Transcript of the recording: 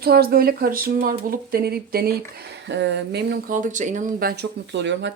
Bu tarz böyle karışımlar bulup deneyip deneyip memnun kaldıkça inanın ben çok mutlu oluyorum.